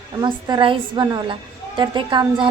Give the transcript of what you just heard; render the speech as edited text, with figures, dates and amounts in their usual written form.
मस्त राईस बनवला. तर ते काम झालं.